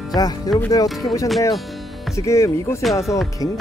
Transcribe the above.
자, 여러분들 어떻게 보셨나요? 지금 이곳에 와서 굉장히